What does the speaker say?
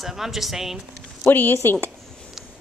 I'm just saying. What do you think?